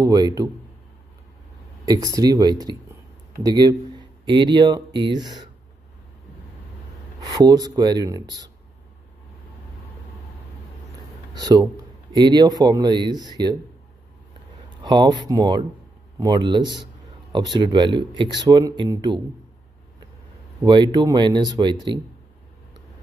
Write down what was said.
Y2, x3, y3. They give area is 4 square units. So area formula is here half mod modulus absolute value x1 into y2 minus y3.